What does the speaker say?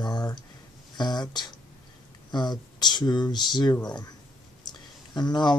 at 2, 0. And now